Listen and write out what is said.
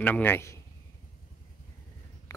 5 ngày.